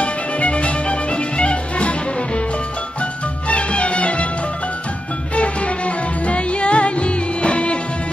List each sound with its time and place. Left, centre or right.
0.0 s music: left
3.4 s music: left
5.3 s music: left